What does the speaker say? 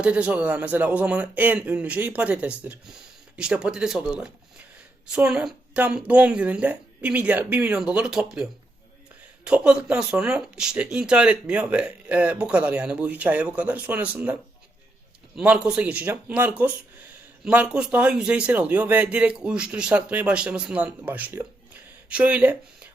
Patates alıyorlar mesela, o zamanın en ünlü şeyi patatestir. İşte patates alıyorlar. Sonra tam doğum gününde 1 milyar 1 milyon doları topluyor. Topladıktan sonra işte intihar etmiyor ve bu kadar yani, bu hikaye bu kadar. Sonrasında Narcos'a geçeceğim. Narcos daha yüzeysel oluyor ve direkt uyuşturucu satmaya başlamasından başlıyor. Şöyle.